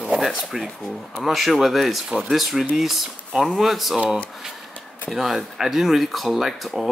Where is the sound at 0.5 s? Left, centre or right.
Centre.